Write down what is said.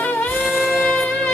(no speech)